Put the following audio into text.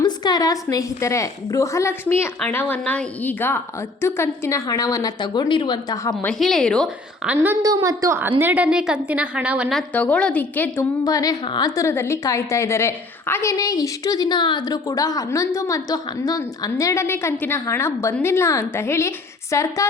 ನಮಸ್ಕಾರ ಸ್ನೇಹಿತರೆ, ಗೃಹಲಕ್ಷ್ಮಿ ಹಣವನ್ನು ಈಗ 10 ಕಂತಿನ ಹಣವನ್ನು ತಗೊಂಡಿರುವಂತಹ ಮಹಿಳೆಯರು 11 ಮತ್ತು 12ನೇ ಕಂತಿನ ಹಣವನ್ನು ತಗೊಳ್ಳೋದಿಕ್ಕೆ ತುಂಬಾ ಆತುರದಲ್ಲಿ ಕಾಯ್ತಾ ಇದ್ದಾರೆ. ಹಾಗೆಯೇ ಇಷ್ಟು ದಿನ ಆದರೂ ಕೂಡ 11 ಮತ್ತು 12ನೇ ಕಂತಿನ ಹಣ ಬಂದಿಲ್ಲ ಅಂತ ಹೇಳಿ ಸರ್ಕಾರ.